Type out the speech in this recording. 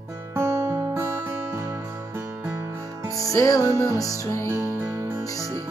Sailing on a strange sea.